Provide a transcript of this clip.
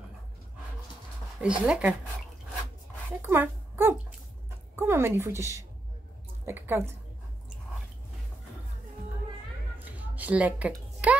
Is lekker. Ja, kom maar. Kom. Kom maar met die voetjes. Lekker koud. Is lekker koud.